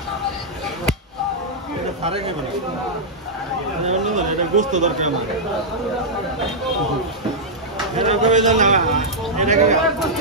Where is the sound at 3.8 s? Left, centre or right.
Right.